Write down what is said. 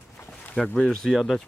Jak będziesz zjadać.